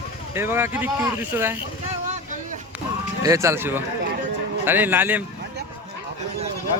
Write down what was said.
हे बघा किती क्यूट दिसत आहे. हे चाल शिवा, चालेल नालेम.